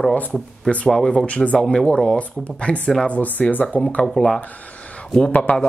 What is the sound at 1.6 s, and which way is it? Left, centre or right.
Speech, centre.